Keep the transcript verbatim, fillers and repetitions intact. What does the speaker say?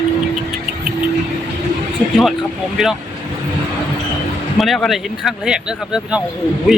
สุดยอดครับผมพี่น้อง มาแล้วก็ได้เห็นครั้งแรกเลยครับเด้อพี่น้องโอ้โห